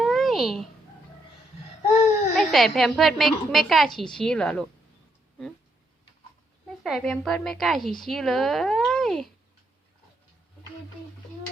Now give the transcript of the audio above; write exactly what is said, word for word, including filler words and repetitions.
ไม่ใส่แพมเพิร์สไม่ไม่กล้าฉี่ชี้เหรอลูก หึ ไม่ใส่แพมเพิร์สไม่กล้าฉี่ชี้เลย